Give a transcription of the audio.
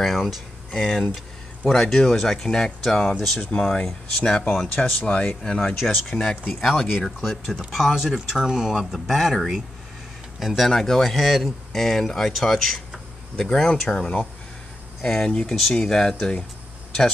Ground, and what I do is I connect, this is my Snap-on Tesslite, and I just connect the alligator clip to the positive terminal of the battery, and then I go ahead and I touch the ground terminal, and you can see that the test